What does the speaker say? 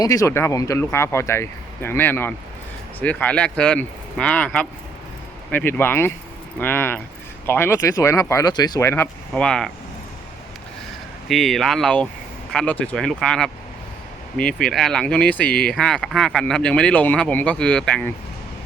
ที่สุดนะครับผมจนลูกค้าพอใจอย่างแน่นอน ซื้อขายแลกเทิร์นมาครับ ไม่ผิดหวัง มาขอให้รถสวยๆนะครับ ขอให้รถสวยๆนะครับ เพราะว่า ที่ร้านเราคัดรถสวยๆให้ลูกค้านะครับ มีฟีดแอร์หลังช่วงนี้สี่ห้าห้าคันนะครับ ยังไม่ได้ลงนะครับ ผมก็คือแต่ง